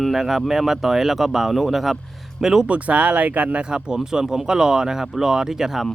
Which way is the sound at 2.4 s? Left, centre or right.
Centre.